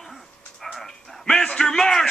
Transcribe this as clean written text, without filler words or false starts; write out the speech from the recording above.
Mr. Marshall!